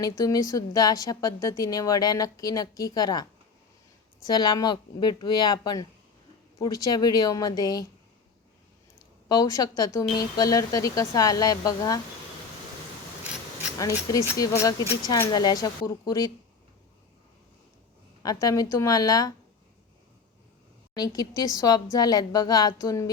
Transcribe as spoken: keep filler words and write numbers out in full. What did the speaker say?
आणि तुम्ही सुद्धा अशा पद्धतीने वड्या नक्की नक्की करा. चला मग भेटूया आपण पुढच्या व्हिडिओमध्ये. पाहू शकता तुम्ही कलर तरी कसा आलाय बघा आणि क्रिस्पी बघा किती छान झाले, अशा कुरकुरीत. आता मी तुम्हाला आणि किती सॉफ्ट झाल्यात बघा आतून.